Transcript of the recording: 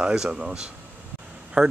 Size on those. Hard.